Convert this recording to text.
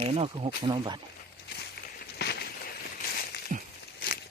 เนาะ คือหกเนาะบาด